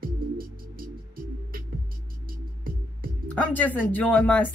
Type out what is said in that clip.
I'm just enjoying my